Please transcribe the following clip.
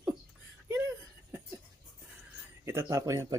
Yan na. Itatapon niya pag